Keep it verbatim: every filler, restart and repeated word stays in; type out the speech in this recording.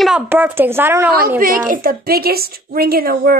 About birthdays, I don't know any of them. How big is the biggest ring in the world?